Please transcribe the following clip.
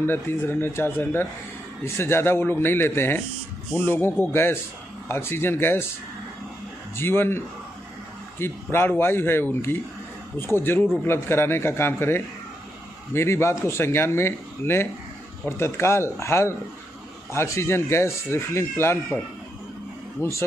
3 cylinder, 4 cylinder, इससे ज़्यादा वो लोग नहीं लेते हैं। उन लोगों को gas, oxygen gas जीवन की प्राणवायु है उनकी, उसको ज़रूर उपलब्ध कराने का काम करें। मेरी बात को संज्ञान में लें और तत्काल हर oxygen gas refilling plant पर उन सब।